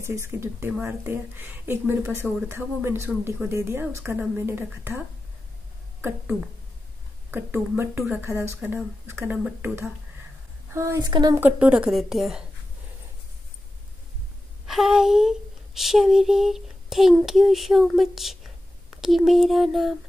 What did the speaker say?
ऐसे इसके जूते मारते हैं। एक मेरे पास और था, वो मैंने सुंडी को दे दिया, उसका नाम मैंने रखा था कट्टू, कट्टू मट्टू रखा था उसका नाम मट्टू था। हाँ, इसका नाम कट्टू रख देते हैं। Hi Shavire, thank you so much कि मेरा नाम।